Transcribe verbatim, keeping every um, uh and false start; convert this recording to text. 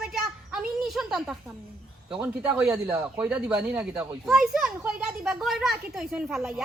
বেটা আমি নিঃসন্তান থাকতাম নি। তখন কিতা কইয়া দিলা? কইরা দিবানি না কিতা কইছো? কইছন কইরা দিবা, গয়রা কি তৈছন ফালাইয়া।